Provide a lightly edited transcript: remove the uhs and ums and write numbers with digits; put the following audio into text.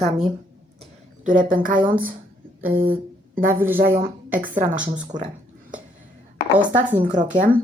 Które pękając nawilżają ekstra naszą skórę. Ostatnim krokiem